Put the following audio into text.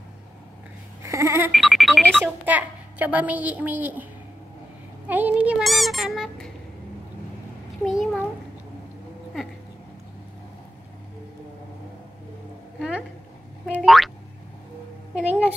Ini suka. Coba Miyi, Miyi. Ini gimana anak-anak? Miyi mau? Hah? Mili? Mili nggak.